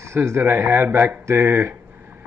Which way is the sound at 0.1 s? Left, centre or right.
Right.